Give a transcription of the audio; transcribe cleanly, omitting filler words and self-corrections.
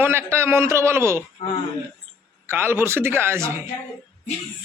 এমন একটা মন্ত্র বলবো, কাল পরশু দিকে আসবি।